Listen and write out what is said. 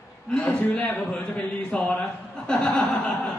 เอาชื่อแรกเผลอๆจะเป็นรีซอร์นะ